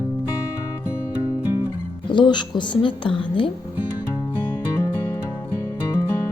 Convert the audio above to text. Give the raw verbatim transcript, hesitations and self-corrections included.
ложку сметани.